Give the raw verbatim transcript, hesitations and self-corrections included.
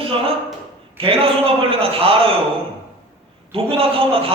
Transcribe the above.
주잖아? 개나 소나 벌레나 다 알아요. dog나 cow나 다.